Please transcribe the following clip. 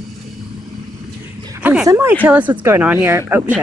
Can somebody tell us what's going on here? Oh,